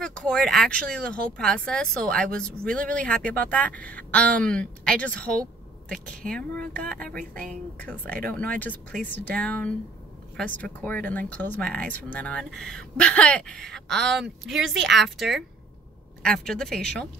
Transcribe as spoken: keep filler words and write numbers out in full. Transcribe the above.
Record actually the whole process, so I was really, really happy about that. Um, I just hope the camera got everything, because I don't know, I just placed it down, pressed record, and then closed my eyes from then on. But um, here's the after, after the facial.